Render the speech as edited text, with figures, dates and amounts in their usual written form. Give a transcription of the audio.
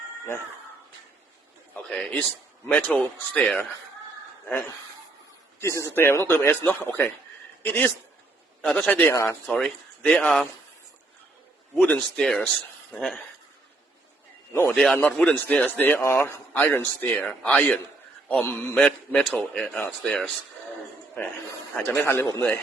นะโอเค It's metal stair นะฮะ This is stair มันต้องเติม s เนาะโอเค It is ต้องใช้ they are, sorry, they are wooden stairs นะฮะ No, they are not wooden stairs. They are iron stair, iron or metal stairs. แหมหายใจไม่ทันเลยผมเหนื่อย